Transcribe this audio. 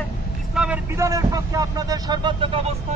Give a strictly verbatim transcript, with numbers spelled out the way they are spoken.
ইসলামের বিধানের পক্ষে আপনাদের সর্বাত্মক অবস্থান।